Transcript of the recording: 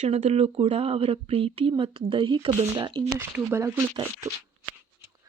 ಕ್ಷಣದಲ್ಲೂ ಕೂಡ ಅವರ ಪ್ರೀತಿ ಮತ್ತು ದೈಹಿಕ ಬಂಧ ಇನ್ನಷ್ಟು ಬಲಗೊಳ್ತಾ ಇತ್ತು.